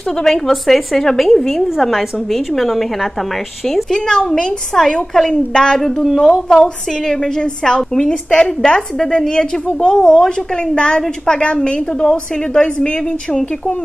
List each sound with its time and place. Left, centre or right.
0.2 s a woman's voice: centre
3.9 s a woman's voice: centre